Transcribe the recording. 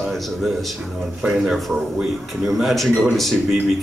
Size of this, you know, and playing there for a week. Can you imagine going to see B.B.